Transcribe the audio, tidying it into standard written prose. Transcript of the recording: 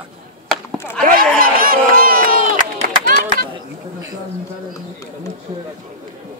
Dai, Leonardo! Internazionale in Italia vince.